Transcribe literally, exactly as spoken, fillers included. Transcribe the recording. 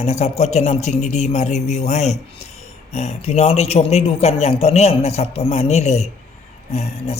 นะครับ ก็จะนำสิ่งดีๆมารีวิวให้ อ่าพี่น้องได้ชมได้ดูกันอย่างต่อเนื่องนะครับ ประมาณนี้เลย อ่านะ